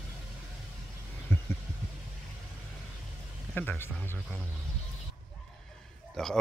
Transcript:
En daar staan ze ook allemaal. Dag.